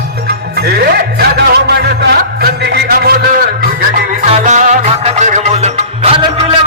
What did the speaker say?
ए जागा हो माणसा, संधी ही अमोल, तुझ्या जीविताला लाखात मोल. घाल तुला.